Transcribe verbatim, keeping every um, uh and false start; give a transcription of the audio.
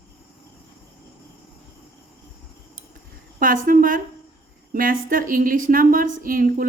পাঁচ নম্বর, Match the English numbers in.